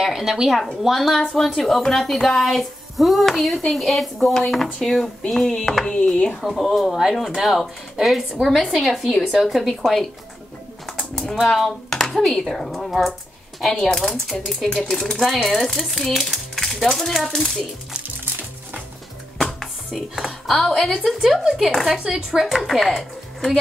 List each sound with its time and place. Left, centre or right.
0.0 s speech: centre
1.2 s speech: centre
1.5 s speech: centre; by 6.3 s left
6.4 s speech: centre
19.3 s music: centre
20.8 s a woman's voice: centre